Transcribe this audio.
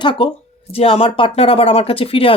থাকো যে আমার পার্টনার আবার আমার কাছে ফিরে।